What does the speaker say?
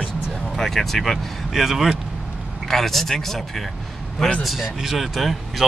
Probably can't see, but yeah, the weird. God, it stinks up here. But it's Where's this guy? He's right there. He's all.